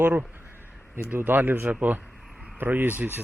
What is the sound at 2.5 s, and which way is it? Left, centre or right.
Speech, right.